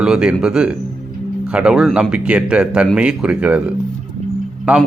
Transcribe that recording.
கொள்வது என்பது கடவுள் நம்பிக்கையற்ற தன்மையை குறிக்கிறது. நாம்